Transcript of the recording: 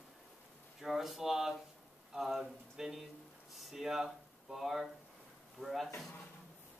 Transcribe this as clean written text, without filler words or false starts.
Jaroslav, Vinnytsia, Bar, Brest.